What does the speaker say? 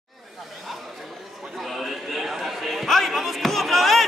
¡Ay, vamos tú otra vez!